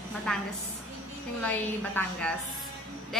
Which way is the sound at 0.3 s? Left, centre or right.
Centre.